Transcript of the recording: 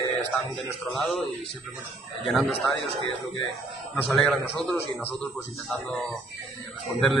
Están de nuestro lado y siempre, bueno, llenando estadios, que es lo que nos alegra a nosotros, y nosotros pues intentando responderles.